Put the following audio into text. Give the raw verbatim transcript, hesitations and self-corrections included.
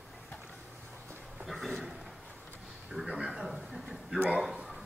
Here we go, ma'am. You're welcome.